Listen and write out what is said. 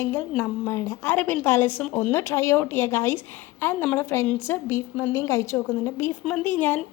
നമ്മുടെ അറേബ്യൻ പാലസും ഒന്ന് try out ചെയ്യുക ഗൈസ്. ആൻഡ് നമ്മുടെ ഫ്രണ്ട്സ് ബീഫ് മന്തിയും കഴിച്ചു നോക്കുന്നുണ്ട്. ബീഫ് മന്തി ഞാൻ